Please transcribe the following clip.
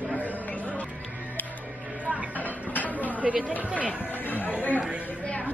되게 탱탱해.